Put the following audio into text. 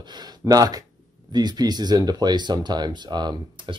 knock these pieces into place sometimes,